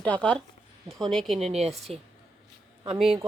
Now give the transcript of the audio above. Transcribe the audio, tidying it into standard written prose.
টাকার ধনে কিনে নিয়ে এসেছি আমি।